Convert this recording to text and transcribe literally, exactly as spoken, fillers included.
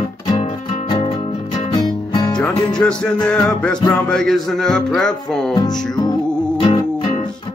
Drunk and dressed in their best brown baggies and their platform shoes.